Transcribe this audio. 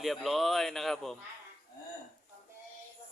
เรียบร้อยนะครับผม เออ